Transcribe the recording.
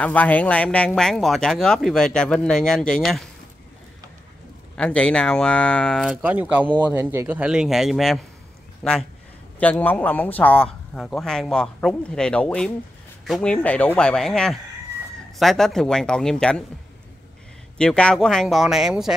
Và hiện là em đang bán bò trả góp đi về Trà Vinh này nha anh chị nha. Anh chị nào có nhu cầu mua thì anh chị có thể liên hệ giùm em. Đây, chân móng là móng sò của hai con bò, rúng thì đầy đủ yếm, rúng yếm đầy đủ bài bản ha. Size Tết thì hoàn toàn nghiêm chỉnh. Chiều cao của hai con bò này em cũng sẽ